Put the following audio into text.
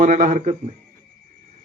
म्हणायला हरकत नाही.